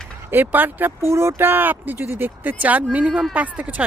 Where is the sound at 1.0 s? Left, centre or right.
Right.